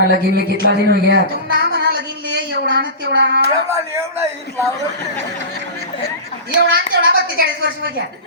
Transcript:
लगीनले कितला दिन हो गया? तुम्हाला म्हणा लगीन ले एवढा ना तेवढा. एवढा आणि एवढा हीच लावलं. एवढा आणि तेवढा 42 वर्ष वय घ्या.